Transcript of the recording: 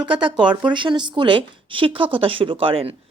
Kolkata corporation স্কুলে শিক্ষকতা শুরু করেন।